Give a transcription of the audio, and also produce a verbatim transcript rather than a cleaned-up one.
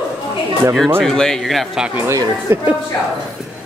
You're Never mind. too late. You're gonna have to talk to me later.